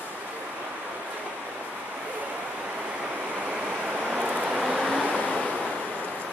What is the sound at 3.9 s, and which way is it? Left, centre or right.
Vehicle, right.